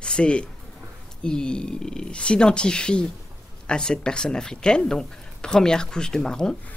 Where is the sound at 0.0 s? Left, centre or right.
Centre.